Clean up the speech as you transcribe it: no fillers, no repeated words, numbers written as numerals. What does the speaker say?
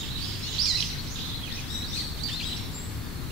(no speech)